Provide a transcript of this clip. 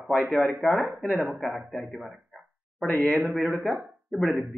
ആയിട്ട് വരക്കാണ്. എന്നിട്ട് നമുക്ക് കറക്റ്റ് ആയിട്ട് വരക്കാം. ഇവിടെ എ എന്ന് പേര് കൊടുക്കുക, ഇവിടെ ഒരു ബി.